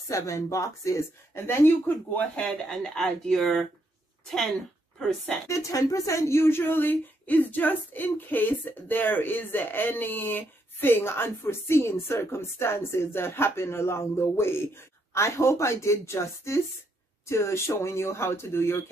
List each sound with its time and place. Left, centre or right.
0.1 s speech: left
2.7 s speech: centre
4.9 s a woman's voice: centre
5.5 s speech: left